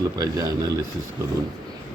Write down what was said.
पाहिजे ॲनालिसिस करून.